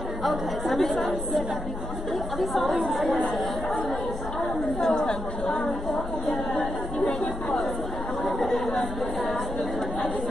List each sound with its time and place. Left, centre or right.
0.2 s speech: centre
4.7 s chatter: left
8.3 s chatter: centre